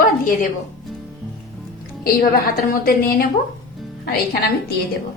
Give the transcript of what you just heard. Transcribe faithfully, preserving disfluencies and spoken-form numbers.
দিয়ে দেব। এইভাবে হাতের মধ্যে নিয়ে নেব আর এইখানে আমি দিয়ে দেব।